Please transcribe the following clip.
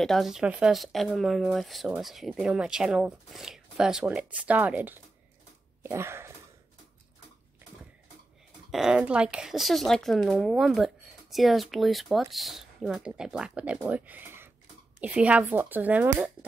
It does. It's my first ever Mimalophosaurus. If you've been on my channel, first one it started. Yeah. And like, this is like the normal one, but see those blue spots? You might think they're black, but they're blue. If you have lots of them on it,